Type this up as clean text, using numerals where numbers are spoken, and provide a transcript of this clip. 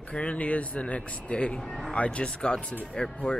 Currently is the next day. I just got to the airport.